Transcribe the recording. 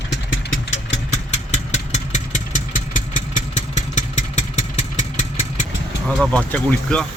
അതാ പച്ച കുളിക്കുക.